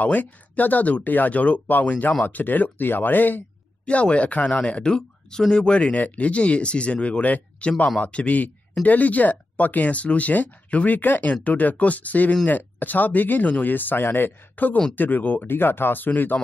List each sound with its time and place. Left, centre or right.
0.0 s speech: left
3.8 s speech: left